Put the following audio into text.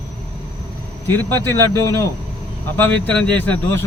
తిరుపతి లడ్డూను అపవిత్రం చేసిన దోషులు.